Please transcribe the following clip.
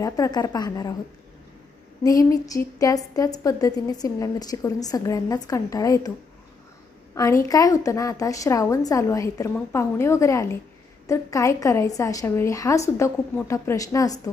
प्रकार पाहणार आहोत. नेहमीची त्याच त्याच पद्धतीने सिमला मिरची करून सगळ्यांनाच कंटाळा येतो. आणि काय होतं ना, आता श्रावण चालू आहे तर मग पाहुणे वगैरे आले तर काय करायचं अशा वेळी, हा सुद्धा खूप मोठा प्रश्न असतो.